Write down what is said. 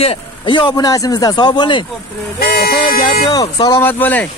Ey, obunachimizdan sog' bo'ling. Gap yo'q, salomat bo'ling.